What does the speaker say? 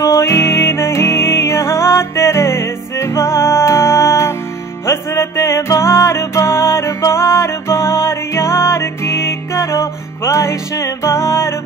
कोई नहीं यहाँ तेरे सिवा। हसरतें बार बार बार बार यार की करो, ख्वाहिशें बार।